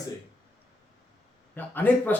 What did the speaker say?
या अनेक प्रश्न.